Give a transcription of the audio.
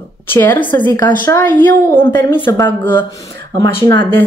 cer, să zic așa, eu îmi permit să bag mașina de